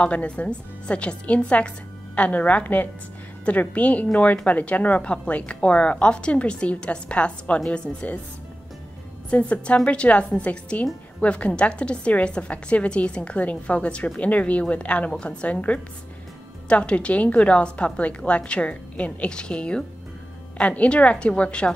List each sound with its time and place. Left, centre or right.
0.0 s a woman's voice: centre
9.3 s a woman's voice: centre